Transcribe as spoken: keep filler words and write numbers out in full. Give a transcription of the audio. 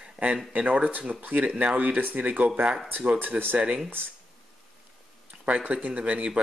And in order to complete it, now you just need to go back to go to the settings by clicking the menu button.